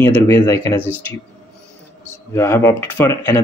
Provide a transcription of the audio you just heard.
Other ways I can assist you. So I have opted for another.